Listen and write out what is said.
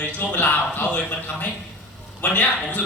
ช่วงเวลาของเขาเอยมันทำให้ วันเนี้ยผมรู้สึก